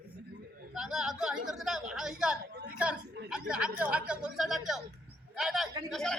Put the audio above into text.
चांगला आता ही करते ना, हा, ही घाल, ही घाल. हात ठेव, हात ठेव, हात ठेव, दोन्ही साईड हात ठेव. काय नाही, कशाला?